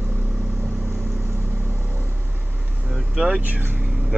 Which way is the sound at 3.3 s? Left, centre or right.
Right.